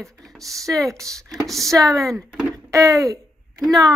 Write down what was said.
6, 7, 8, 9.